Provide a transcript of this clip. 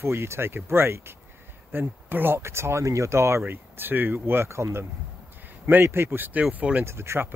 Before you take a break, then block time in your diary to work on them. Many people still fall into the trap.